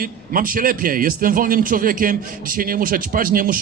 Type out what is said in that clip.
Mam się lepiej, jestem wolnym człowiekiem, dzisiaj nie muszę ćpać, nie muszę.